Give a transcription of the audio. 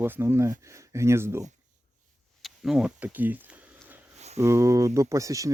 Основне гніздо. Ну, от такі до пасічника.